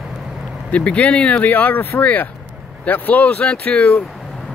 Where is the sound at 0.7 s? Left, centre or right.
Left.